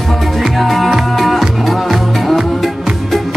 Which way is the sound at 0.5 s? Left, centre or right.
Centre.